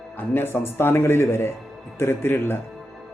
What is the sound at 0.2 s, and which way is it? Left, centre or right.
Speech, left.